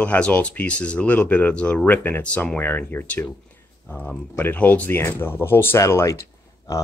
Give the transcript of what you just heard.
Has all its pieces, a little bit of a rip in it somewhere in here too. But it holds the whole satellite.